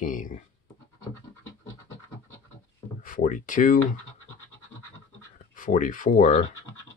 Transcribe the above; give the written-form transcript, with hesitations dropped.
42, 44.